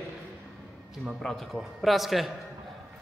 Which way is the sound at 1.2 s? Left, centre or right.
Centre.